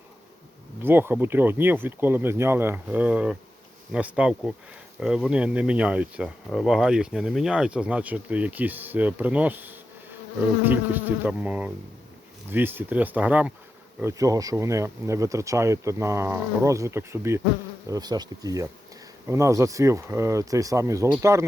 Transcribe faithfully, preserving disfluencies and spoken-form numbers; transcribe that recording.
Двох або трьох днів, відколи ми зняли е, наставку, е, вони не міняються. Е, Вага їхня не міняється, значить, якийсь е, принос е, в кількості там е, двісті-триста грам е, цього, що вони не витрачають на розвиток собі, е, все ж таки є. У нас зацвів е, цей самий золотарник.